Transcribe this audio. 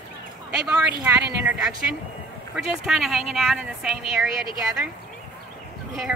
They've already had an introduction. We're just kind of hanging out in the same area together. There.